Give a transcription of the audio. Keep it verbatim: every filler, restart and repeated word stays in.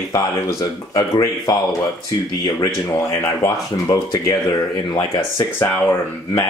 Thought it was a, a great follow-up to the original, and I watched them both together in like a six-hour